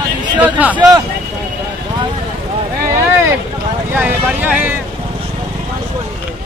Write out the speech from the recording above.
देखा। बढ़िया है, बढ़िया है।